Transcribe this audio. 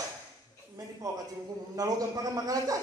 Mmenipa wakati mgumu, mnaloga mpaka makaratasi.